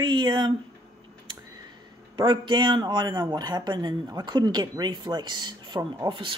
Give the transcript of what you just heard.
Broke down. I don't know what happened, and I couldn't get Reflex from Office.